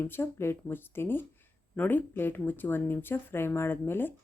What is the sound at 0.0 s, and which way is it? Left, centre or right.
Speech, left.